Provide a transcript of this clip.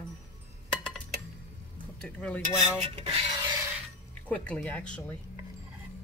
Cooked it really well, quickly actually.